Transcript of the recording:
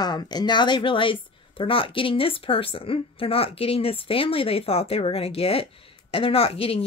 And now they realize they're not getting this person. They're not getting this family they thought they were going to get. And they're not getting